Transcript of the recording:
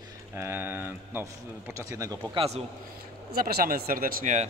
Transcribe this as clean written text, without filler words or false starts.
No, podczas jednego pokazu. Zapraszamy serdecznie.